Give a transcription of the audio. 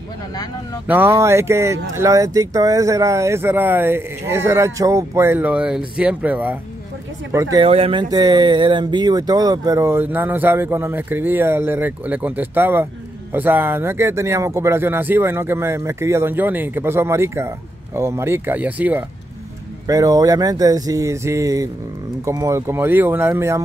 Bueno, Nano no. No, es que lo de TikTok ese era show, pues, lo del siempre va. Porque obviamente era en vivo y todo, pero Nano sabe cuando me escribía, le contestaba. O sea, no es que teníamos cooperación así, sino que me escribía Don Johnny, ¿qué pasó, marica? O marica, y así va. Pero obviamente, si como digo, una vez me llamó.